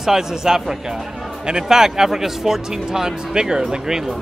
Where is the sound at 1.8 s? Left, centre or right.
Centre.